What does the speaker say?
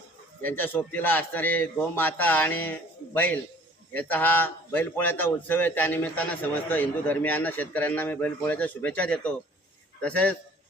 यांच्या सोबतीला असणारे गोमाता आणि बैल याचा हा बैलपोळ्याचा उत्सव आहे. त्यानिमित्तानं समस्त हिंदू धर्मियांना, शेतकऱ्यांना मी बैलपोळ्याच्या शुभेच्छा देतो. तसेच.